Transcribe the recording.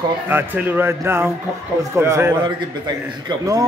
I tell you right now, what's called no.